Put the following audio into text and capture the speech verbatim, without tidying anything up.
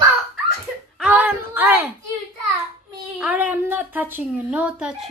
Um, I, You tap me. Ari, I'm not touching you. No touching.